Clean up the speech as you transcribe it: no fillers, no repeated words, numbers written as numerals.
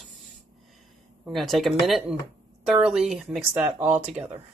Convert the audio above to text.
I'm going to take a minute and thoroughly mix that all together.